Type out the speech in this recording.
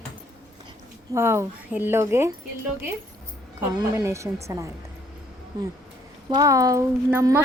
Wow, ಎಲ್ಲೋಗೆ ಎಲ್ಲೋಗೆ. Combination ಚೆನ್ನಾಗಿದೆ. Wow, ನಮ್ಮ.